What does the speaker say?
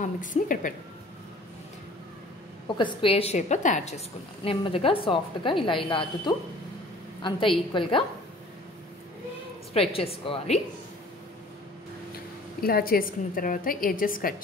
ఆ మిక్స్ని ఇక్కడ పెట్టు ఒక స్క్వేర్ షేప్లో తయారు చేసుకుందాం. నెమ్మదిగా సాఫ్ట్గా ఇలా ఇలా అద్దుతూ అంతా ఈక్వల్గా స్ప్రెడ్ చేసుకోవాలి. ఇలా చేసుకున్న తర్వాత ఎడ్జెస్ కట్.